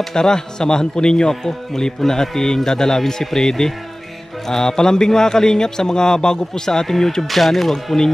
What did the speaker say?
Tara, samahan po ninyo ako. Muli po nating dadalawin si Freddy. Palambing mga kalingap sa mga bago po sa ating YouTube channel, huwag po ninyo